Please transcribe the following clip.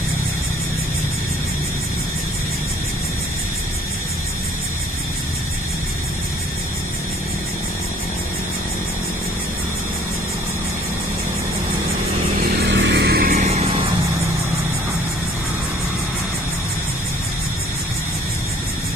(no speech)